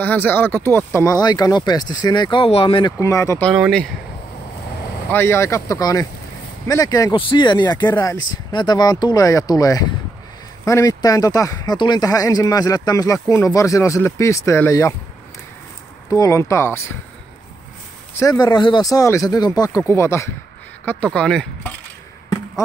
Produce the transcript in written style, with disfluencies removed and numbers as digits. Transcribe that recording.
Tähän se alkoi tuottamaan aika nopeasti. Siinä ei kauaa mennyt, kun mä ai ai, kattokaa nyt. Melkein kuin sieniä keräilis. Näitä vaan tulee ja tulee. Mä nimittäin mä tulin tähän ensimmäiselle tämmöiselle kunnon varsinaiselle pisteelle ja tuolla on taas. Sen verran hyvä saalis, että nyt on pakko kuvata. Kattokaa nyt.